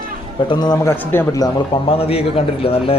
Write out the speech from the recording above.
പെട്ടെന്ന് നമുക്ക് അക്സെപ്റ്റ് ചെയ്യാൻ പറ്റില്ല. നമ്മൾ പമ്പാ നദിയൊക്കെ കണ്ടിട്ടില്ല, നല്ല